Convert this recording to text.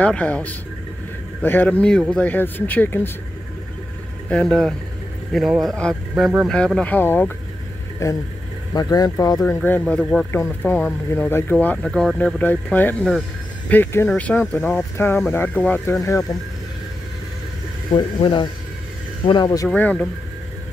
Outhouse. They had a mule, they had some chickens, and you know, I remember them having a hog, and my grandfather and grandmother worked on the farm. You know, they'd go out in the garden every day planting or picking or something all the time, and I'd go out there and help them when I was around them.